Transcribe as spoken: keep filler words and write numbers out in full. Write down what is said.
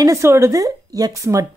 மைனஸோடது X மட்டும்.